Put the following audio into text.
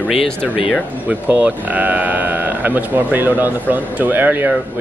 Raised the rear, we put how much more preload on the front. So earlier